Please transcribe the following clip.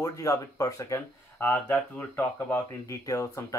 Gigabit per second. That we will talk about in detail sometime.